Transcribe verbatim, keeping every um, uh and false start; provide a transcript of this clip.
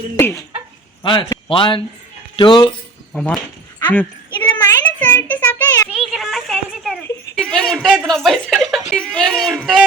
One two. ஆமா. இதுல minus சொல்லிட்டு சாப்பிட்டா சீக்கிரமா செஞ்சு தரும். போய் முட்டை எத்தனை போய் போய் முட்டை.